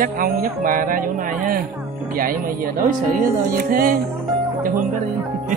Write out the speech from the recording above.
Dắt ông dắt bà ra chỗ này ha. Vậy mà giờ đối xử với tôi như thế, cho Hưng có đi.